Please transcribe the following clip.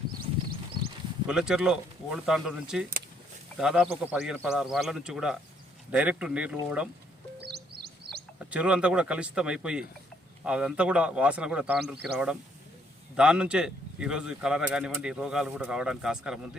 గొల్లచెరులో old Tandur నుంచి దాదాపు ఒక 15-16 వాళ్ళ నుంచి కూడా డైరెక్ట్ నీళ్లు పోవడం, చెరువు అంతా కూడా కలుషితం అయిపోయి అదంతా కూడా వాసన కూడా తాండూరుకి రావడం, దాని నుంచే ఈరోజు కలరా కానివ్వండి రోగాలు కూడా రావడానికి ఆస్కారం ఉంది.